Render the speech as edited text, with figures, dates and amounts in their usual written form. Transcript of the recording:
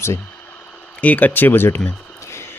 से, एक अच्छे बजट में।